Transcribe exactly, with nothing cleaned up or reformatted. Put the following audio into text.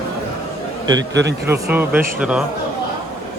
Eriklerin kilosu beş lira.